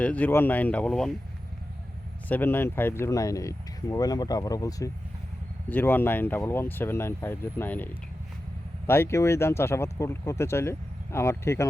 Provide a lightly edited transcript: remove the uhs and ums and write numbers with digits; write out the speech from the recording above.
01911795098। Mobile নাম্বারটা আবারও বলছি, 01911795098। তাই কেউ এই ধান চাষাবাদ করতে চাইলে আমার ঠিকানা।